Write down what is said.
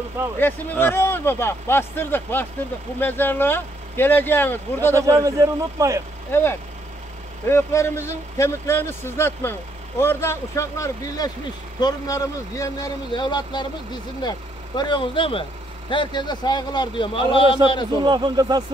Resmi görüyor musunuz bak? Bastırdık, bastırdık bu mezarlığa geleceğiniz. Burada da Yatacağınız yeri unutmayın. Evet. Büyüklerimizin kemiklerini sızlatmayın. Orada uşaklar birleşmiş, torunlarımız, yeğenlerimiz, evlatlarımız desinler. Görüyorsunuz değil mi? Herkese saygılar diyorum. Allah'a emanet Arkadaşlar uzun olun. lafın kısası.